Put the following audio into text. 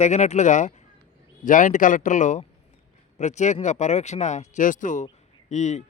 తగినట్లుగా జాయింట్ కలెక్టర్లు ప్రత్యేకంగా పర్యవేక్షణ చేస్తూ ఈ.